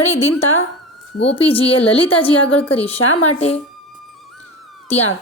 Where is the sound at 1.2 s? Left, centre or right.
Left.